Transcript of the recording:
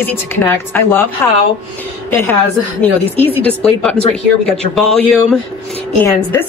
Easy to connect. I love how it has, you know, these easy displayed buttons right here. We got your volume, and this